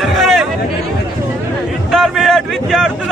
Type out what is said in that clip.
Intermediate విద్యార్థుల.